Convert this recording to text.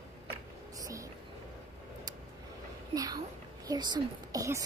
See? Now, here's some ASMR.